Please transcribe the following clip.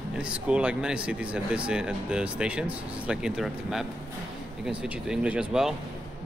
And this is cool, like many cities have this at the stations. This is like interactive map. You can switch it to English as well.